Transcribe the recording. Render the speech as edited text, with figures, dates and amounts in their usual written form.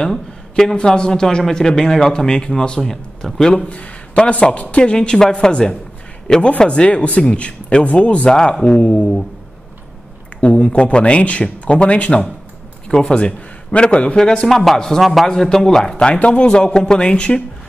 Que aí no final vocês vão ter uma geometria bem legal também aqui no nosso Rhino, tranquilo? Então olha só, o que que a gente vai fazer? Eu vou fazer o seguinte, eu vou usar um componente, componente não, o que que eu vou fazer? Primeira coisa, eu vou pegar assim uma base, fazer uma base retangular, tá? Então eu vou usar o componente.